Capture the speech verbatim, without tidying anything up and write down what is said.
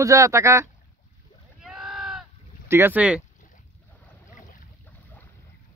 যা টাকা ঠিক আছে।